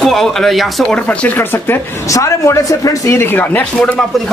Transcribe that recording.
को यहाँ से ऑर्डर परचेज कर सकते हैं। सारे मॉडल से फ्रेंड्स। ये देखिएगा नेक्स्ट मॉडल में आपको दिखा।